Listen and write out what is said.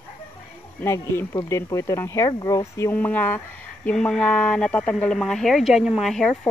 Nag-i-improve din po ito ng hair growth. Yung mga natatanggal ng mga hair dyan, yung mga hair